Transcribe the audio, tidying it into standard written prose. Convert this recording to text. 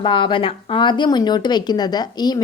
ഭാവന ആദ്യം മുന്നോട്ട് വയ്ക്കുന്നത് ഈ